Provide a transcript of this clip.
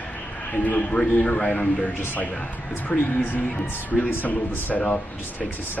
And you're bringing it right under just like that. It's pretty easy. It's really simple to set up. It just takes a second.